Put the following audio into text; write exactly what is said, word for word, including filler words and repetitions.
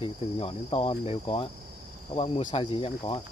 Thì từ nhỏ đến to đều có. Các bác mua size gì em có.